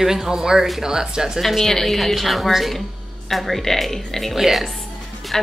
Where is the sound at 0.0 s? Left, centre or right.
Centre.